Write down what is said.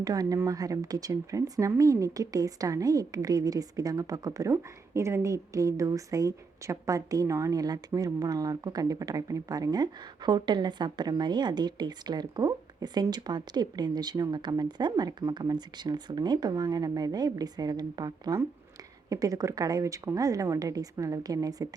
To Annamma Haram kitchen friends. நம்ம இன்றைக்கி டேஸ்ட்டான egg gravy recipe தாங்க பார்க்க போகிறோம். இது வந்து இட்லி, தோசை, சப்பாத்தி, நான் எல்லாத்துக்குமே ரொம்ப நல்லாயிருக்கும். கண்டிப்பாக ட்ரை பண்ணி பாருங்கள். ஹோட்டலில் சாப்பிட்ற மாதிரி அதே டேஸ்ட்டில் இருக்கும். செஞ்சு பார்த்துட்டு எப்படி இருந்துச்சுன்னு உங்கள் கமெண்ட்ஸை மறக்காம கமெண்ட் செக்ஷனில் சொல்லுங்கள். இப்போ வாங்க நம்ம இதை எப்படி செய்கிறதுன்னு பார்க்கலாம். இப்போ இதுக்கு ஒரு கடாய் வச்சுக்கோங்க. அதில் 1.5 டீஸ்பூன் அளவுக்கு எண்ணெய் சேர்த்து.